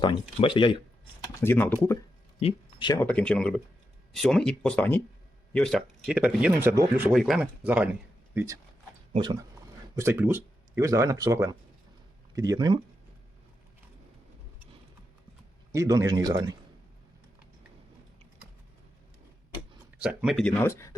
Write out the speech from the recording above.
Останній. Бачите, я їх з'єднав докупи і ще отаким чином зробив. Сьомий і останній. І ось так. І тепер під'єднуємося до плюсової клеми загальної. Дивіться. Ось вона. Ось цей плюс і ось загальна плюсова клема. Під'єднуємо. І до нижньої загальної. Все, ми під'єднались.